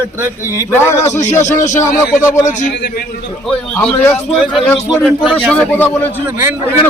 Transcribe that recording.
Truck অ্যাসোসিয়েশনের সঙ্গে আমরা কথা বলেছি, আমরা এক্সপোর্ট ইম্পোর্টের সঙ্গে কথা বলেছি। এখানে।